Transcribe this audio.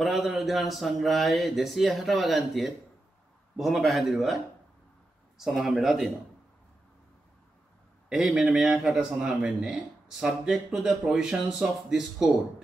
අපරාධ විධාන සංග්‍රහයේ 260 වගන්තියෙත් බොහොම පැහැදිලිව සඳහන් වෙලා තියෙනවා. එහි මෙන්න මේ ආකාරයට සඳහන් වෙන්නේ, subject to the provisions of this code.